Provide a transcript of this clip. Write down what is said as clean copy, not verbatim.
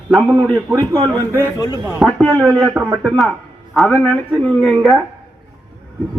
நம்மளுடைய குறிக்கோள் வந்து பட்டியல் வெளியேற்றம் மட்டும்தான். அதை நினைச்சு நீங்க இங்க.